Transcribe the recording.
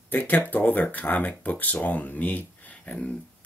They kept all their comic books all neat and